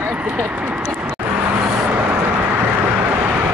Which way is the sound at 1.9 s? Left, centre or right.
Right.